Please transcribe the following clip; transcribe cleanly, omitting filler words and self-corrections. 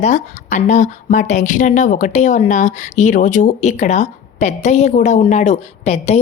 అన్నా మా టెన్షన్ అన్నా ఒకటే అన్నా, ఈరోజు ఇక్కడ పెద్దయ్య కూడా ఉన్నాడు. పెద్దయ్య.